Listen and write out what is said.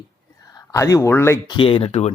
అది ఒళ్ళక్కి అయినటువంటి.